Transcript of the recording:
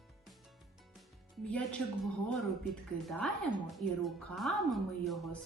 М'ячик вгору підкидаємо і руками ми його.